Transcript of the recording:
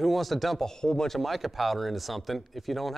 Who wants to dump a whole bunch of mica powder into something if you don't